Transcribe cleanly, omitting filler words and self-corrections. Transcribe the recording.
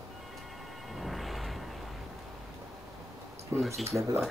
Hm, das ist Level.